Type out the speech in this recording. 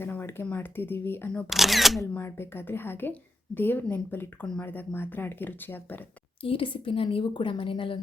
ನಾವು ಅಡುಗೆ ಮಾಡ್ತಿದ್ದೀವಿ ಅನ್ನೋ ಭಾವನೆಯಲ್ಲಿ ಮಾಡಬೇಕಾದ್ರೆ, ಹಾಗೆ ದೇವ್ರ ನೆನಪಲ್ಲಿ ಇಟ್ಕೊಂಡು ಮಾಡಿದಾಗ ಮಾತ್ರ ಅಡುಗೆ ರುಚಿಯಾಗಿ ಬರುತ್ತೆ. ಈ ರೆಸಿಪಿನ ನೀವು ಕೂಡ ಮನೆಯಲ್ಲಿ.